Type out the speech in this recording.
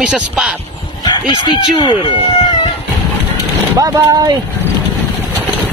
Sa spot. Stay tuned. Bye-bye.